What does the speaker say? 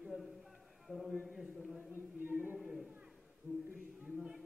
Второе место на Кубке Европы 2012.